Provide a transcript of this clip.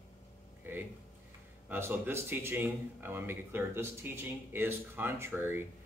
Okay? So this teaching, I want to make it clear, this teaching is contrary